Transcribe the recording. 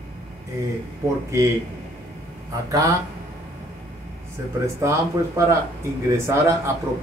Porque acá se prestaban pues para ingresar a